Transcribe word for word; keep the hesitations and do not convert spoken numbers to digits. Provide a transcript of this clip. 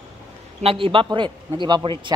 Nag-evaporate. Nag-evaporate siya.